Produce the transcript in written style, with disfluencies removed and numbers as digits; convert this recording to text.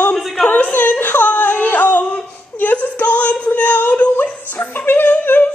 Is it gone? Person, hi, yes, it's gone for now. Don't look at the screen, man.